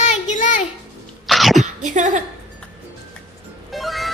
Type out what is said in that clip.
กินเลย